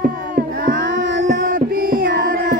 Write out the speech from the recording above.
लाल पियर।